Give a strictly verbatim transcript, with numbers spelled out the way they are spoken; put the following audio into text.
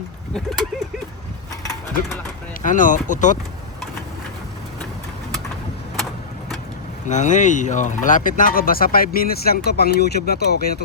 Ano, utot? Ngangay. Oh, malapit na ako. Basta five minutes lang to. Pang YouTube na to. Okay na to.